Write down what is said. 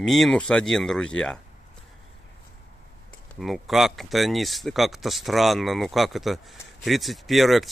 -1, друзья. Ну как-то странно, ну как это? 31